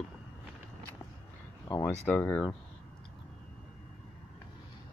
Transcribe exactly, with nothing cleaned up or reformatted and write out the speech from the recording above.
All my stuff here.